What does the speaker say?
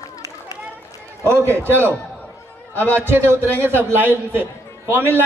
Okay चलो, अब अच्छे से उतरेंगे सब लाइन से, फॉर्म इन।